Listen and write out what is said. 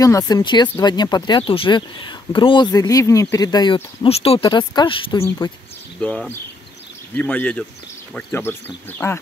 У нас МЧС 2 дня подряд уже грозы, ливни передает. Ну что ты расскажешь что-нибудь? Да. Дима едет в Октябрьском. А.